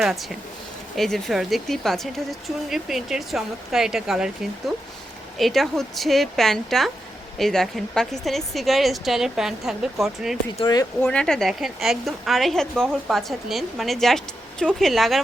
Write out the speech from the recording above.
আছে। এই যে ভিউয়ার দেখতেই পাচ্ছেন, এটা হচ্ছে চুনরি প্রিন্টের চমৎকার এটা কালার কিন্তু। এটা হচ্ছে প্যান্টটা, এই দেখেন পাকিস্তানি সিগারেট স্টাইলের প্যান্ট থাকবে কটনের ভিতরে। ওড়নাটা দেখেন একদম 2.5 হাত বহর 5 হাত লেন্থ, মানে জাস্ট চোখে লাগার।